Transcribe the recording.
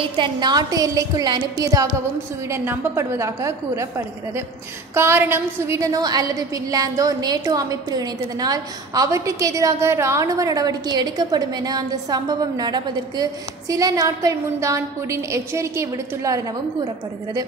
தன் நாட்டு எல்லைக்குள் அனுப்பியதாகவும் சுவீடன் நம்பப்படுவதாக கூறப்படுகிறது. காரணம், சுவீடனோ அல்லது பின்லாந்தோ நேட்டோ அமைப்பில் இணைத்ததனால் அவற்றுக்கு எதிராக இராணுவ நடவடிக்கை எடுக்கப்படும் என அந்த சம்பவம் நடப்பதற்கு சில நாட்கள் முன்தான் புடின் எச்சரிக்கை விடுத்துள்ளார் எனவும் கூறப்படுகிறது.